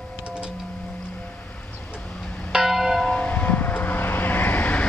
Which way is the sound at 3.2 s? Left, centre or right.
Left.